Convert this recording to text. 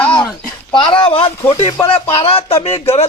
પારા વાત ખોટી પડે પારા, તમે ઘરે.